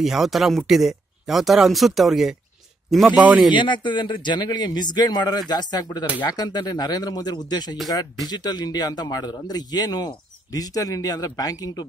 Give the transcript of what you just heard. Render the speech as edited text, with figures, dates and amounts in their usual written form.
ಯಾವ ಥರ ಮುಟ್ಟಿದೆ, ಯಾವ ಥರ ಅನಿಸುತ್ತೆ ಅವ್ರಿಗೆ ನಿಮ್ಮ ಭಾವನೆಯಲ್ಲಿ? ಏನಾಗ್ತದೆ ಅಂದ್ರೆ ಜನಗಳಿಗೆ ಮಿಸ್ಗೈಡ್ ಮಾಡೋರೆ ಜಾಸ್ತಿ ಆಗ್ಬಿಟ್ಟಿದ್ದಾರೆ. ಯಾಕಂತಂದ್ರೆ ನರೇಂದ್ರ ಮೋದಿ ಉದ್ದೇಶ ಈಗ ಡಿಜಿಟಲ್ ಇಂಡಿಯಾ ಅಂತ ಮಾಡಿದ್ರು. ಅಂದ್ರೆ ಏನು ಡಿಜಿಟಲ್ ಇಂಡಿಯಾ ಅಂದ್ರೆ ಬ್ಯಾಂಕಿಂಗ್ ಟು.